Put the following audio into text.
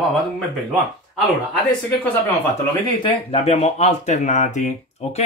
Va, come bello, va. Allora, adesso che cosa abbiamo fatto? Lo vedete? Li abbiamo alternati, ok?